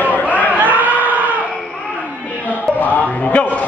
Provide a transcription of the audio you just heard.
Ready, go.